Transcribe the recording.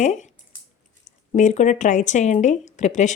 మీరు కూడా ట్రై చేయండి. ప్రిపరేషన్.